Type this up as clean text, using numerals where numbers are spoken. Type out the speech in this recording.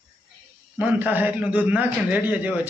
મન થાય એટલું દૂધ નાખીને રેડીએ જેવો.